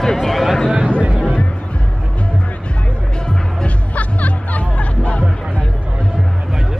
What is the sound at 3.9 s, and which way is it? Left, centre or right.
Music, left.